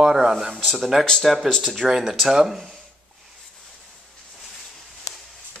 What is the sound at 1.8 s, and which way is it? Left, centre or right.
Speech, centre.